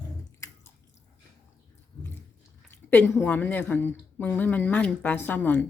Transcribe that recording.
เป็นหัวมันเนี่ยค่ะ มึงมันมันปลาแซลมอน